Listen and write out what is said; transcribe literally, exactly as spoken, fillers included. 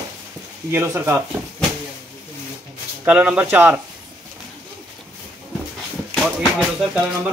ये लो सरकार, colour number चार। और एक ये लो sir colour number.